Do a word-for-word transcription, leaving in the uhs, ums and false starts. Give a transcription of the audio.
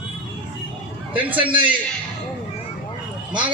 தென் Chennai.